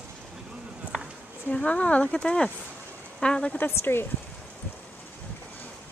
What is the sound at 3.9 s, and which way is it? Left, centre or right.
Speech, left.